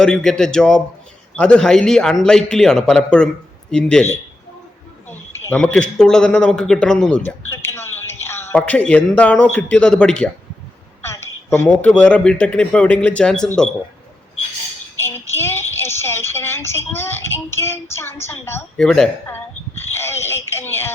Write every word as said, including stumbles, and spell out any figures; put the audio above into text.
You get a job. അത് highly unlikely ആണ് പലപ്പോഴും ഇന്ത്യയിൽ. ഓക്കെ. നമുക്കിഷ്ടമുള്ളത് തന്നെ നമുക്ക് കിട്ടണമെന്നൊന്നുമില്ല. കിട്ടണമെന്നൊന്നുമില്ല, ആ. പക്ഷെ എന്താണോ കിട്ടിയത് അത് പഠിക്കുക. അതെ. ഇപ്പൊ മോക്ക് വേറെ ബിടെക്കിന് ഇപ്പൊ എവിടെയെങ്കിലും ചാൻസ് ഉണ്ടോ അപ്പോൾ? എനിക്ക് സെൽഫ് ഫിനാൻസിങ് എനിക്ക് ചാൻസ് ഉണ്ടാവും. എവിടെ? ലൈക്ക്.